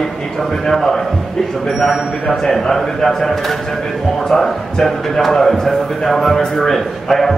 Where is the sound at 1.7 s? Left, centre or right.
Centre.